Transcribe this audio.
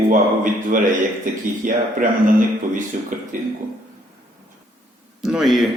Увагу від дверей, як таких, я прямо на них повісив картинку. Ну і